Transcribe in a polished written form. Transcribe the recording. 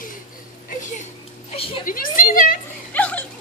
I can't. Did you see that?